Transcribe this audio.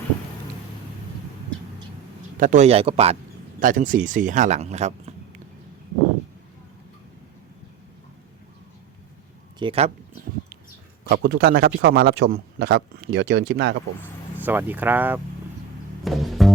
ถ้าตัวใหญ่ก็ปาดได้ถึง4 4 5 หลังนะครับ โอเคครับ ขอบคุณทุกท่านนะครับที่เข้ามารับชมนะครับ เดี๋ยวเจอกันคลิปหน้าครับผม สวัสดีครับ